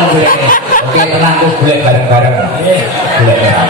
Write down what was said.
Oke, tenang, terus golek bareng-bareng. Golek.